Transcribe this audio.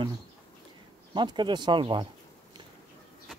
Matcă de salvare.